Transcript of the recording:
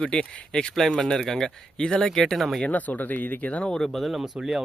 குட்டி எக்ஸ்பிளைன் பண்ணிருக்காங்க. இதெல்லாம் கேட்டு நம்ம என்ன சொல்கிறது? இதுக்கு எதான ஒரு பதில் நம்ம சொல்லி.